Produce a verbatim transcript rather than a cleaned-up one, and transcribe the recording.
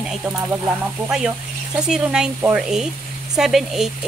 Ay tumawag lamang po kayo sa zero nine four eight, seven eight eight.